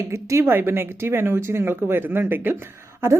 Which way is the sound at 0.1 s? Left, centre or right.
Right.